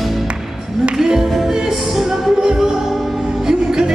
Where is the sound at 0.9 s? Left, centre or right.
Centre.